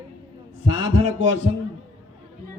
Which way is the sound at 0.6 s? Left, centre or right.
Right.